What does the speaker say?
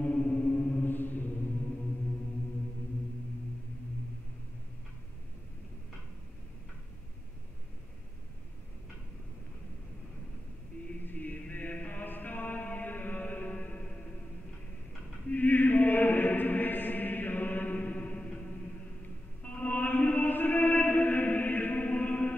Victimae Paschaliae, immolem Christiani, Agnus redemitor.